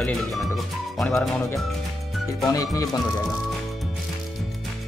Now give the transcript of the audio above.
ले लिया मैंने, देखो 11:45 में ऑन हो गया, फिर 12:45 में ये बंद हो जाएगा।